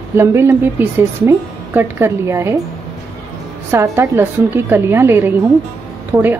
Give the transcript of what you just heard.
लंबे लंबे पीसेस में कट कर लिया है। 7-8 लहसुन की कलियां ले रही हूँ, थोड़े